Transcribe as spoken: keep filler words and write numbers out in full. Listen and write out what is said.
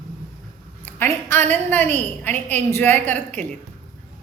आणि आनंदाने आणि एन्जॉय करत केलीत.